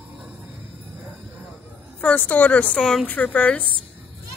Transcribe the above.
First Order Stormtroopers.